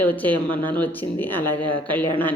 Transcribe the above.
వచ్చేయమ్మన్నాను, వచ్చింది. అలాగే కళ్యాణానికి.